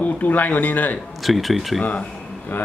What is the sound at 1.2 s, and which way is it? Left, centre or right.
Speech, centre.